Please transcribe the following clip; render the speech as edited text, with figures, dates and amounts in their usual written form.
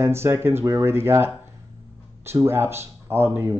10 seconds, we already got two apps on the unit.